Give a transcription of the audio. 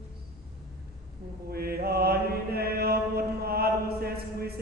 Quia in eo quod malus est quis.